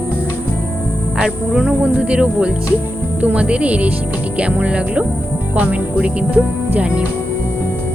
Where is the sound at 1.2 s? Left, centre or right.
Centre.